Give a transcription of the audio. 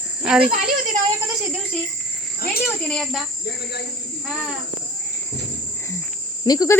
अरे. झाली होती ना एकादशी दिवशी, गेली होती ना एकदा. हा. निकू कधी?